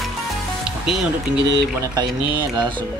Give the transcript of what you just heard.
Oke, untuk tinggi boneka ini adalah